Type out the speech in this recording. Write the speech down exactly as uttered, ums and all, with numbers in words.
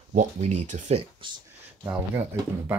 what we need to fix. Now I'm gonna open the back.